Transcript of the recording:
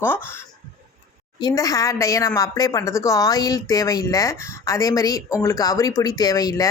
இந்த ஹேர் டையை நம்ம அப்ளை பண்ணுறதுக்கு ஆயில் தேவையில்லை. அதே மாதிரி உங்களுக்கு அவுரி பொடி தேவையில்லை.